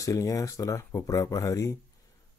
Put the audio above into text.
Hasilnya setelah beberapa hari.